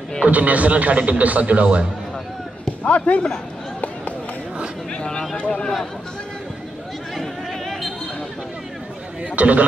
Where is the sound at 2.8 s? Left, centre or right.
Left.